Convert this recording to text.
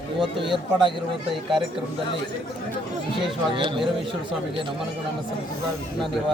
ಇವತ್ತು ಏರ್ಪಾಡಾಗಿರುವಂಥ ಈ ಕಾರ್ಯಕ್ರಮದಲ್ಲಿ ವಿಶೇಷವಾಗಿ ಭೈರವೇಶ್ವರ ಸ್ವಾಮಿಗೆ ನಮನಗಳನ್ನು ಸಲ್ಲಿಸಿದ ವಿಘ್ನ ನಿವಾರಣೆ.